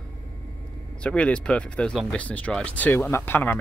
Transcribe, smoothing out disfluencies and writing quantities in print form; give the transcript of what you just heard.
So it really is perfect for those long distance drives too, and that panoramic